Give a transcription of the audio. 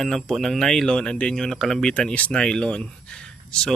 Lang po ng nylon and then yung nakalambitan is nylon. So